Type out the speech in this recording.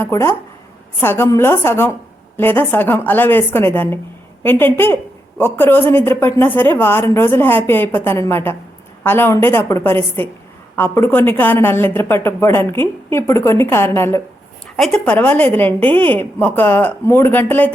కూడా సగంలో సగం లేదా సగం అలా వేసుకునేదాన్ని. ఏంటంటే ఒక్కరోజు నిద్ర పట్టినా సరే వారం రోజులు హ్యాపీ అయిపోతానమాట. అలా ఉండేది అప్పుడు పరిస్థితి. అప్పుడు కొన్ని కారణాలు నిద్ర పట్టకపోవడానికి, ఇప్పుడు కొన్ని కారణాలు. అయితే పర్వాలేదులేండి, ఒక 3 గంటలైతే.